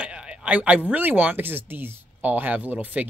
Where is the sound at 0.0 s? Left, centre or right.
Centre.